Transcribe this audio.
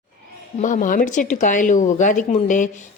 మా మామిడి చెట్టు కాయలు ఉగాదికి ముందే.